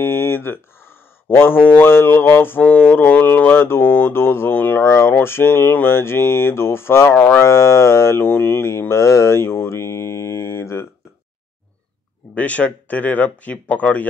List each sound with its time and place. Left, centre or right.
0.0 s speech: left
4.8 s speech: left
5.2 s speech: left
7.2 s speech: left
7.4 s speech: left
8.6 s mantra: left
12.4 s speech: left